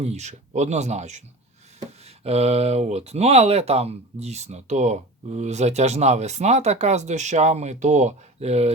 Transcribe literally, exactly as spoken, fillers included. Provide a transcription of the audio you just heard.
Однозначно. Е, от. Ну, але там дійсно то е, затяжна весна така з дощами, то е,